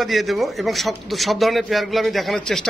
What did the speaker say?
দিয়ে দেবো এবং সব ধরনের পেয়ারগুলো আমি দেখানোর চেষ্টা।